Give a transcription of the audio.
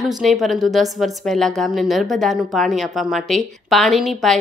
એટલું જ નહીં, પરંતુ 10 વર્ષ પહેલા ગામને નર્મદાનું પાણી આપવા માટે પાણીની પાઇપ.